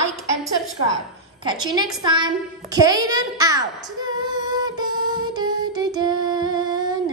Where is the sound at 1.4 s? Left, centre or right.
Centre.